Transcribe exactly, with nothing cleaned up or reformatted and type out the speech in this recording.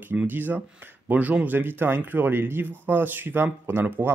Qui nous disent: Bonjour, nous vous invitons à inclure les livres suivants dans le programme.